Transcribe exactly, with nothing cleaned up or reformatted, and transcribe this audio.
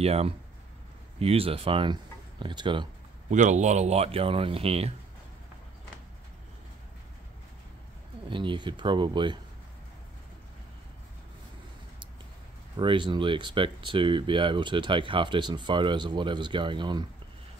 Um, user phone. Like it's got a, we got a lot of light going on in here, and you could probably reasonably expect to be able to take half decent photos of whatever's going on.